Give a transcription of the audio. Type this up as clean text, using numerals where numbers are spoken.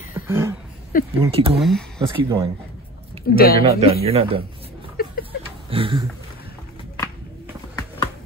You want to keep going? Let's keep going. No, you're not done. You're not done.